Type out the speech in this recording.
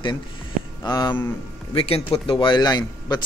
We can put the Yline. But